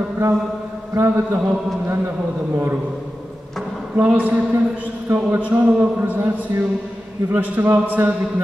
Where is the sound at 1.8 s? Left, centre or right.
Right.